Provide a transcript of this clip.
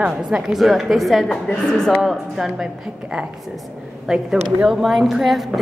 Oh, isn't that crazy? Look, they said that this was all done by pickaxes. Like the real Minecraft,